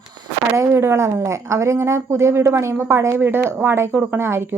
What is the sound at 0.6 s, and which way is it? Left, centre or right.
Speech, right.